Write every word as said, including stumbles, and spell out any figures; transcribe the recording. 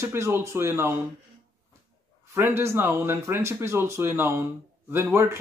Is also a noun. Friend is noun and friendship is also a noun. Then word.